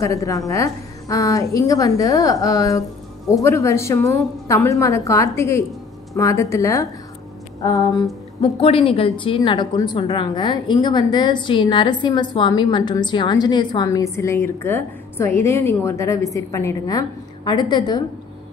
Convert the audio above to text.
கருதுகிறாங்க. இங்கே வந்து ஒவ்வொரு வருஷமும் தமிழ் மாத கார்த்திகை மாதத்தில் முக்கோடி நிகழ்ச்சி நடக்கும்னு சொல்கிறாங்க. இங்கே வந்து ஸ்ரீ நரசிம்ம சுவாமி மற்றும் ஸ்ரீ ஆஞ்சநேய சுவாமி சிலை இருக்குது. ஸோ இதையும் நீங்கள் ஒரு தடவை விசிட் பண்ணிடுங்க. அடுத்தது.